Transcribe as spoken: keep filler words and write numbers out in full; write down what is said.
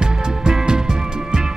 (no speech)